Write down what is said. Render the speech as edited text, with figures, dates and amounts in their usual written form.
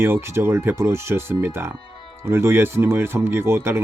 기적을 베풀어 주셨습니다. 오늘도 예수님을 섬기고 따르는